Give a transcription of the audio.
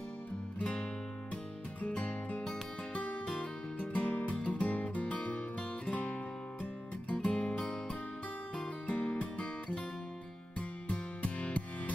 (no speech)